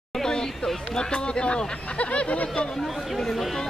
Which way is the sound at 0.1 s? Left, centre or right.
Centre.